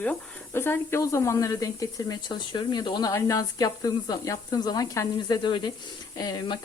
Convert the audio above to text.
Özellikle o zamanlara denk getirmeye çalışıyorum ya da ona Ali Nazik yaptığım zaman kendimize de öyle.